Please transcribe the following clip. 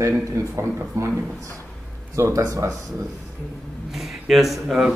In front of monuments. So, das war's. Yes.